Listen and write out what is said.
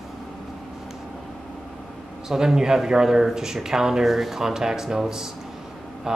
So then you have your other, just your calendar, contacts, notes.